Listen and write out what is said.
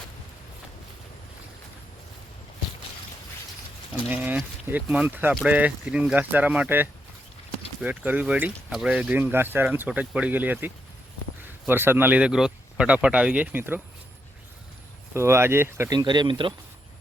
અને એક મંથ આપણે ગ્રીન ઘાસચારા માટે વેટ કરવી પડી. આપણે ગ્રીન ઘાસચારાની શોર્ટેજ પડી ગયેલી હતી. વરસાદના લીધે ગ્રોથ ફટાફટ આવી ગઈ મિત્રો. તો આજે કટિંગ કરીએ મિત્રો.